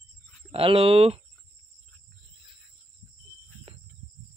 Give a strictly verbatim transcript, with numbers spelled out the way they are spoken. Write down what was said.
Halo.